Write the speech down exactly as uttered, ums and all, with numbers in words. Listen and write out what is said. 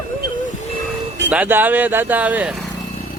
દાદા આવે, દાદા આવે.